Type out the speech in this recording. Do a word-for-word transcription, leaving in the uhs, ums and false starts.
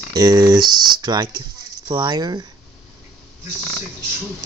Is Strike Flyer.